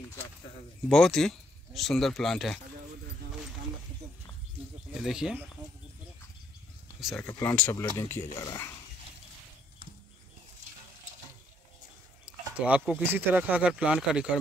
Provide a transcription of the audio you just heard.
बहुत ही सुंदर प्लांट है। ये देखिए, इस तरह का प्लांट सब लोडिंग किया जा रहा है। तो आपको किसी तरह का अगर प्लांट का रिक्वायरमेंट।